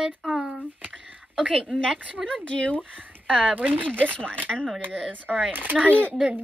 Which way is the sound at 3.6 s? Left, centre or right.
Right.